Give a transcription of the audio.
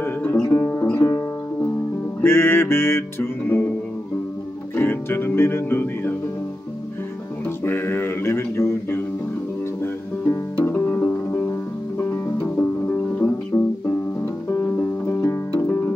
Maybe tomorrow, can't tell the minute nor the hour. Might as well live in union tonight.